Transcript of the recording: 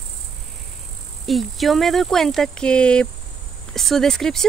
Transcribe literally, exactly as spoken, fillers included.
Y yo me doy cuenta que su descripción